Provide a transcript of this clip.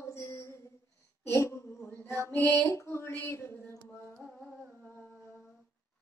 என் உள்ளமே குளிருதம்மா.